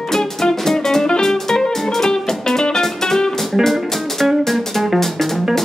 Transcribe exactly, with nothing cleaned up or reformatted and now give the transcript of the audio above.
(no speech)